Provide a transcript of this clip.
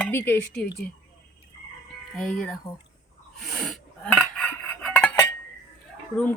Heavy tasty হয়েছে। এই যে দেখো রুম।